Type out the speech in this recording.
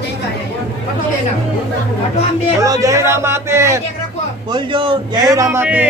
બોલો જય રામાપીર, બોલજો જય રામાપીર.